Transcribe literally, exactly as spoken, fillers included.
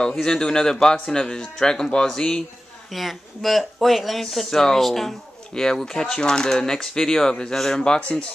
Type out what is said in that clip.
He's gonna do another unboxing of his Dragon Ball Z. Yeah, but wait, let me put so, the wrist on. Yeah, we'll catch you on the next video of his other unboxings.